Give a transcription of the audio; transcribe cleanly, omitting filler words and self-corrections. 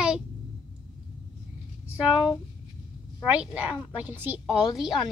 So, right now, I can see all the onions.